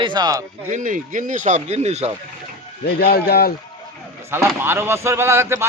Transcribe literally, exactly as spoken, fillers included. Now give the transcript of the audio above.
সাপ। গিন্নি গিন্নি সাপ, গিন্নি সাপ। জাল জাল। শালা বারো বছর বেলা থাকতে।